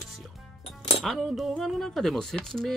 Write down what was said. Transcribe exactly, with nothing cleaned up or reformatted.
ですよ。あの動画の中でも説明。